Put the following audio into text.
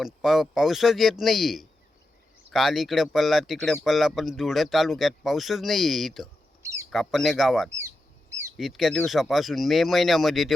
पण पाऊसच येत नाही आहे. काल इकडे पडला, तिकडे पडला, पण धुळे तालुक्यात पाऊसच नाही आहे. इथं कापणे गावात इतक्या दिवसापासून मे महिन्यामध्ये ते.